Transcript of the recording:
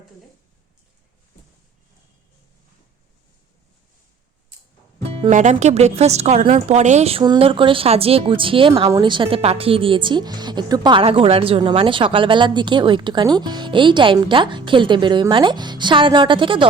ম্যাডামকে ব্রেকফাস্ট করানোর পরে সুন্দর করে সাজিয়ে গুছিয়ে মামনির সাথে পাঠিয়ে দিয়েছি একটু পাড়া ঘোরার জন্য। মানে সকালবেলার দিকে ও একটুখানি এই টাইমটা খেলতে বেরোয়, মানে 9:30 থেকে।